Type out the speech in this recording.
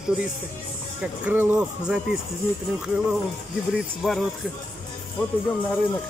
Туристы, как Крылов, записки с Дмитрием Крыловым, Дебрица, Бородка. Вот идем на рынок.